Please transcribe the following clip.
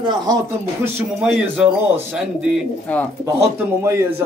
أنا حاطط بخش مميزة راس عندي. بحط مميزة.